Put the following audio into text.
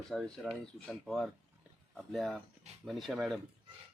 Vasave sir आणि सुशांत पवार, आपल्या Manisha madam.